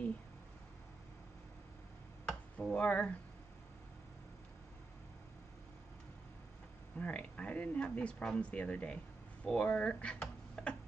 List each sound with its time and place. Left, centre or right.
2.2 s a sound: centre
7.0 s speech: centre
10.6 s tick-tock: centre